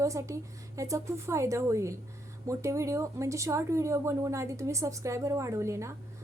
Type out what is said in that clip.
साठी याचा खूप फायदा होईल. मोठे व्हिडिओ म्हणजे शॉर्ट व्हिडिओ बनवून आधी तुम्ही सबस्क्रायबर वाढवले ना.